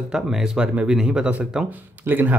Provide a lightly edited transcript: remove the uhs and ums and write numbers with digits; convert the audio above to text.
मैं इस बारे में अभी नहीं बता सकता हूँ, लेकिन हाँ।